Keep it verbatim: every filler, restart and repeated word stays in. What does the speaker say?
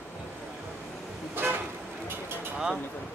हाँ।